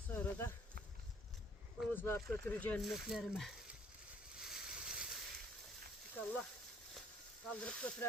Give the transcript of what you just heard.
Sonra da omuzlayıp götüreceğim ineklerimi. İnşallah kaldırıp götürebilirim.